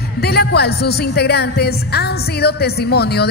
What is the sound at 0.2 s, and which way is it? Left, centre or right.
A woman's voice, left.